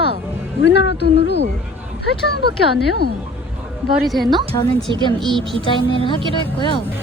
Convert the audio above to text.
우리나라 돈으로 8,000원밖에 안 해요. 말이 되나? 저는 지금 이 디자인을 하기로 했고요.